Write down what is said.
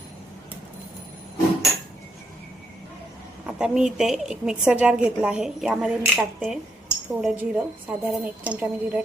आता मी इथे एक मिक्सर जार घेतला आहे. यामध्ये मी टाकते थोडं जिरं, साधारण 1 चमचा मी जिरं.